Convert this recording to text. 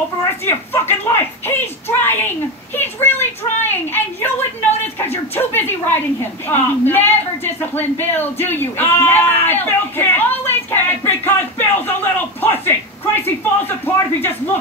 For the rest of your fucking life! He's trying! He's really trying! And you wouldn't notice because you're too busy riding him. And you never discipline Bill, do you? It's never Bill. Bill can't. It's always Kevin. Because Bill's a little pussy! Christ, he falls apart if he just looks.